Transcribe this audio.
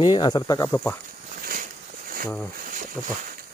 Ni saya letak kat pelepah. Pelepah.